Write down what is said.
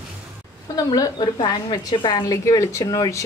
അപ്പോൾ നമ്മൾ ഒരു പാൻ വെച്ച് പാനിലേക്ക് വെളിച്ചെണ്ണ ഒഴിച്ച്.